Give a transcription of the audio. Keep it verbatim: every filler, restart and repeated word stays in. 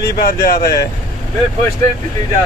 पहली बार जा रहे हैं। मैं फर्स्ट टाइम दिल्ली जा।